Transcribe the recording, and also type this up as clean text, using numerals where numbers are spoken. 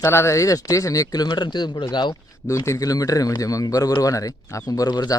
चला आता इथं स्टेशन 1 किलोमीटर, तिथून पुढं गाव 2-3 किलोमीटर आहे, म्हणजे मग बरोबर होणार आहे, आपण बरोबर जात.